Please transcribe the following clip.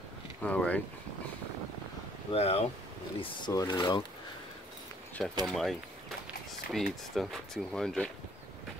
All right. Well, let me sort it out. Check on my Speedster 200.